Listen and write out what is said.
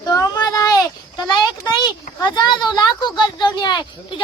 तो अमर आहे, त्याला एक नाही हजारो लाखो गर्दनी आहे. तुझ्या.